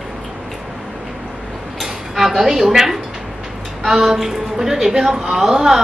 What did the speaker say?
À, cỡ cái vụ nấm, cô chú chị biết không, ở.